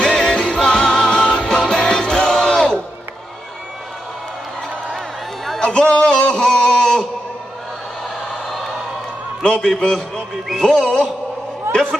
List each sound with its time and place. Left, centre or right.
0.0 s music: centre
5.6 s a sound: left
9.4 s a man's voice: left
10.5 s music: centre
10.8 s a man's voice: centre